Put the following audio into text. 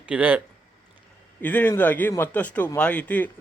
ಸಿಕ್ಕಿದೆ. ಇದರಿಂದಾಗಿ ಮತ್ತಷ್ಟು ಮಾಹಿತಿ.